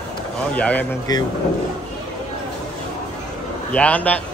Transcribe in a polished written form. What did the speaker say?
Đó, vợ em đang kêu. Dạ anh đang.